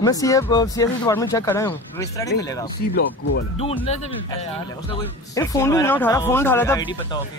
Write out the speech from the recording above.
मैं CS department check कर रहा हूँ। इस तरह नहीं मिलेगा। सी ब्लॉक वो वाला। ढूंढने से मिलता है यार। उसका कोई यार फोन भी नहीं उठा रहा, फोन उठा रहा था। आईडी पता हो।